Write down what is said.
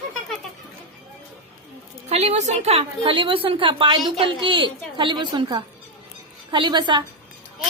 खाली बसून खा, खाली बसून खा, पाय दुखल की. खाली बसून खा, खाली बसा.